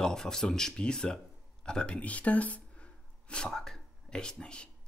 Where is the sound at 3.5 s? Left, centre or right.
Centre.